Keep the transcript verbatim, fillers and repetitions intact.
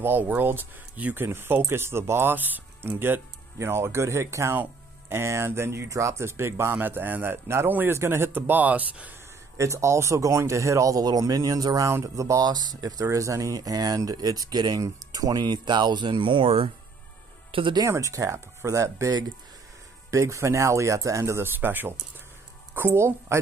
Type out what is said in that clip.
All worlds. You can focus the boss and get, you know, a good hit count, and then you drop this big bomb at the end that not only is gonna hit the boss, it's also going to hit all the little minions around the boss, if there is any, and it's getting twenty thousand more to the damage cap for that big, big finale at the end of the special. Cool. I